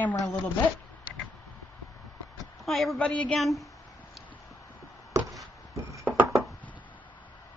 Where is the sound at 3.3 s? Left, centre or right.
Centre.